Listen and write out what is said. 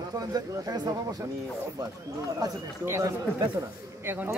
চলেন যাই, মানে অভ্যাস। আচ্ছা। এখন।